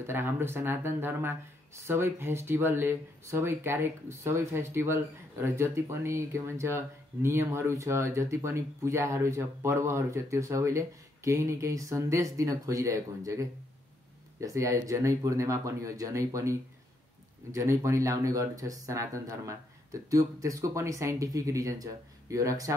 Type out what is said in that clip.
तर हाम्रो सनातन धर्ममा सबै फेस्टिभलले, सबै कार्य, सबै फेस्टिभल र जति पनि के भन्छ नियमहरू छ, जति पनि पूजाहरू छ, पर्वहरू छ, त्यो सबैले केही न केही सन्देश दिन खोजिरहेको हुन्छ के। जस्तै आज जनै पूर्णिमा पनि हो, जनै पनि लाउने गर्छ सनातन धर्ममा, त त्यसको पनि साइन्टिफिक रिजन छ। यो रक्षा।